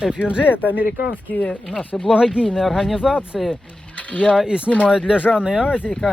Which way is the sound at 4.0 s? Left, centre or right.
Left.